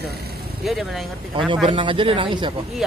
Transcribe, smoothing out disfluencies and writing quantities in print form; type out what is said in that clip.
Dia udah mulai ngerti kenapa. Onyo berenang aja dia nangis ya, Pak? Iya.